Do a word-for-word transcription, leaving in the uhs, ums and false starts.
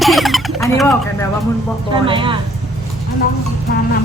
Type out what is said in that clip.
อันนี้บอกกันแบบว่ามึงบอก ได้ไหมอ่ะ น้องมามา